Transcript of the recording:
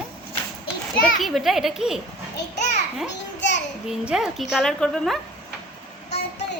এটা কি বেটা, এটা কি? এটা হ্যাঁ? ব্রিঞ্জাল। ব্রিঞ্জাল কি কালার করবে মা? পার্পল।